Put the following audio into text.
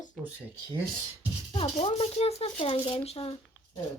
Bu 8. Ya bu makinesine falan gelmiş ha. Evet.